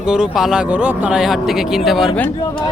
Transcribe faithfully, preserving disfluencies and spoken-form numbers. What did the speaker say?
গরু, পালা গরু আপনারা এই হাট থেকে কিনতে পারবেন।